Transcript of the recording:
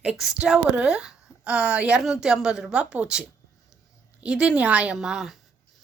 Extra ஒரு 250 ரூபா போச்சு. இது நியாயமா?